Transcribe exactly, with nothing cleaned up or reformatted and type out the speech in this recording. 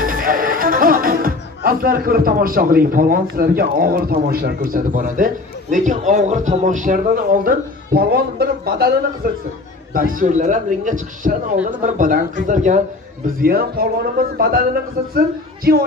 Ha, azizlar, ko'rib tomosha qiling. Polvon sizlarga og'ir tomoshalar ko'rsatib boradi. Lekin og'ir tomoshalardan oldin polvon bir badanini qizitsin. Boksyorlar ham ringga chiqishdan oldin bir badan qizdirgan. Bizni ham polvonimiz badanini qizitsin. Keyin.